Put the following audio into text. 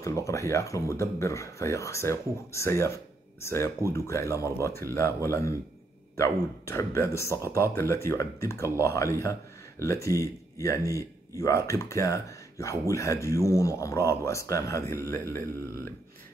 البقرة هي عقل مدبر، فهي سيقودك إلى مرضاة الله، ولن تعود تحب هذه السقطات التي يعذبك الله عليها، التي يعني يعاقبك، يحولها ديون وأمراض وأسقام. هذه.